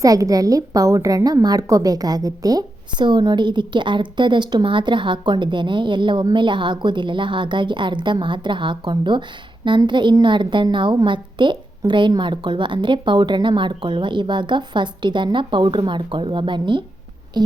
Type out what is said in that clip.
ಇದರಲ್ಲಿ ಪೌಡ್ರನ್ನು ಮಾಡ್ಕೋಬೇಕಾಗುತ್ತೆ. ಸೊ ನೋಡಿ, ಇದಕ್ಕೆ ಅರ್ಧದಷ್ಟು ಮಾತ್ರ ಹಾಕ್ಕೊಂಡಿದ್ದೇನೆ, ಎಲ್ಲ ಒಮ್ಮೆಲೆ ಆಗೋದಿಲ್ಲಲ್ಲ, ಹಾಗಾಗಿ ಅರ್ಧ ಮಾತ್ರ ಹಾಕ್ಕೊಂಡು ನಂತರ ಇನ್ನು ಅರ್ಧ ನಾವು ಮತ್ತೆ ಗ್ರೈಂಡ್ ಮಾಡಿಕೊಳ್ಳುವ, ಅಂದರೆ ಪೌಡ್ರನ್ನು ಮಾಡಿಕೊಳ್ಳುವ. ಇವಾಗ ಫಸ್ಟ್ ಇದನ್ನು ಪೌಡ್ರ್ ಮಾಡಿಕೊಳ್ಳುವ ಬನ್ನಿ.